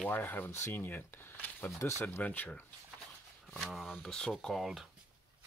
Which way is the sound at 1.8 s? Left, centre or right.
Left.